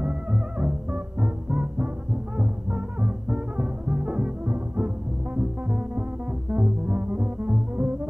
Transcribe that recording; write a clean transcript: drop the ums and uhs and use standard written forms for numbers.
(no speech)